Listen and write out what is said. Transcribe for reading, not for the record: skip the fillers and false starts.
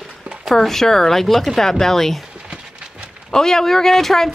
For sure. Like, look at that belly. Oh yeah, we were gonna try and